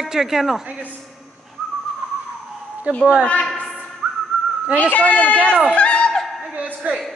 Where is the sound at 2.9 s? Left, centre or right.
Right.